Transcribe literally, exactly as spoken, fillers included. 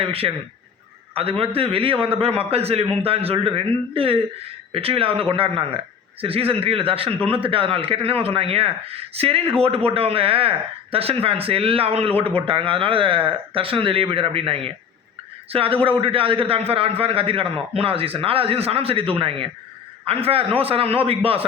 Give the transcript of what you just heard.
Eviction. அது வந்து வெளியே வந்த பிறகு மக்கள் செல்வி மும்தான்னு சொல்லிட்டு ரெண்டு வெற்றி விழா வந்து கொண்டாடினாங்க. சரி, சீசன் த்ரீல தர்ஷன் தொண்ணூத்தெட்டாவது நாள் கேட்டோன்னே சொன்னாங்க, செரீனுக்கு ஓட்டு போட்டவங்க தர்ஷன் ஃபேன்ஸ் எல்லாம் அவங்களுக்கு ஓட்டு போட்டாங்க, அதனால தர்ஷன் வந்து வெளியே போயிட்டார் அப்படின்னாங்க. சரி, அது கூட விட்டுட்டு அதுக்கு அன்ஃபேர் அன்ஃபேர் கத்திட்டு கிடந்தோம். மூணாவது சீசன். நாலாவது season Sanam Shetty தூக்குனாங்க. Unfair, no Sanam, no Bigg Boss.